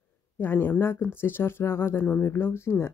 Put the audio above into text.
Yani em nakin sê çar firaxa de em ê bilewitîn ne.